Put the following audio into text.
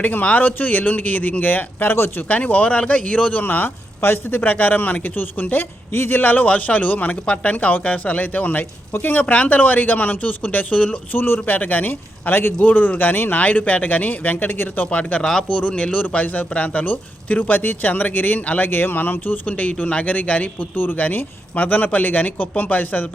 ఇప్పటికి మారొచ్చు, ఎల్లుండికి ఇది ఇంకా పెరగవచ్చు. కానీ ఓవరాల్గా ఈరోజు ఉన్న పరిస్థితి ప్రకారం మనకి చూసుకుంటే ఈ జిల్లాలో వర్షాలు మనకి పట్టడానికి అవకాశాలు అయితే ఉన్నాయి. ముఖ్యంగా ప్రాంతాల వారీగా మనం చూసుకుంటే సూళ్లూరుపేట కానీ, అలాగే గూడూరు కానీ, నాయుడుపేట కానీ, వెంకటగిరితో పాటుగా రాపూరు, నెల్లూరు పరిసర ప్రాంతాలు, తిరుపతి, చంద్రగిరి, అలాగే మనం చూసుకుంటే ఇటు నగరి కానీ, పుత్తూరు కానీ, మదనపల్లి కానీ, కుప్పం పరిసర